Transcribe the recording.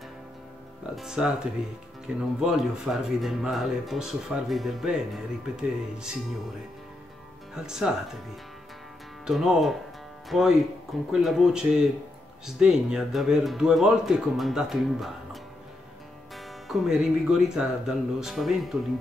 Alzatevi, che non voglio farvi del male, posso farvi del bene, ripeté il Signore. Alzatevi. Tonò poi con quella voce sdegna d'aver due volte comandato invano. Come rinvigorita dallo spavento,